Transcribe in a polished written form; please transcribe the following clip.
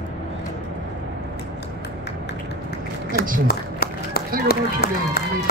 Excellent. Tiger Marching Band, you may